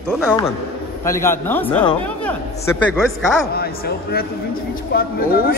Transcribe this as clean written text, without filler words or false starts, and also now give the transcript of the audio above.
Tô não, mano. Tá ligado? Não? Esse Não. carro é meu, viado. Você pegou esse carro? Ah, esse é o projeto 2024, meu.